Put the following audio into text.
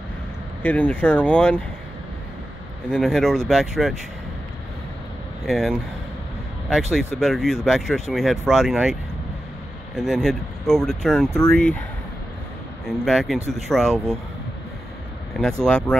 Hit into turn one, and then I head over the backstretch. And actually, it's a better view of the backstretch than we had Friday night. And then head over to turn three and back into the trioval. And that's a lap around.